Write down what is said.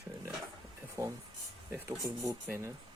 Şöyle F10, F9 boot menü.